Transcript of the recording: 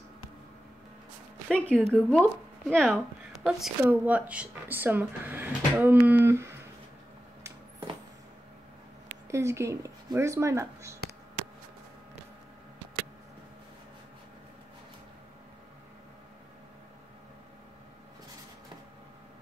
Thank you, Google. Now, let's go watch some, is gaming. Where's my mouse?